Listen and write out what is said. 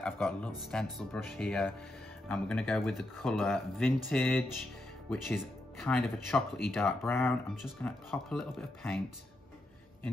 I've got a little stencil brush here, and we're gonna go with the colour Vintage, which is kind of a chocolatey dark brown. I'm just gonna pop a little bit of paint.